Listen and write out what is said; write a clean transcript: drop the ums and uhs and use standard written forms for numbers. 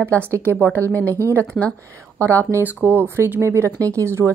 Plastic के bottle में नहीं रखना और आपने इसको फ्रिज में भी रखने की ज़रूरत।